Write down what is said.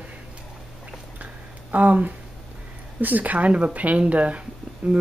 This is kind of a pain to move.